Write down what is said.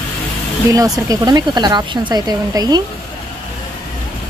దీనిలో వచ్చరికి కూడా మీకు కలర్ ఆప్షన్స్ అయితే ఉంటాయి.